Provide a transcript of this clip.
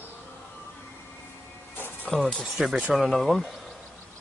Oh, distributor on another one.